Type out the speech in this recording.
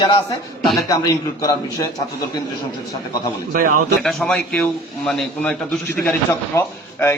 যারা আছে তাদেরকে আমরা ইনক্লুড করার বিষয়ে ছাত্রদল কেন্দ্রীয় সংসদের সাথে কথা বলেছি। এটা সময় কেউ মানে কোনো একটা দুষ্কৃতিকারী চক্র।